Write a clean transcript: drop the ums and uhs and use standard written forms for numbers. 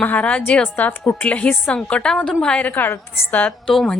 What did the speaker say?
महाराज जे असतात कुठल्याही संकटामधून बाहेर काढत असतात तो म्हणजे.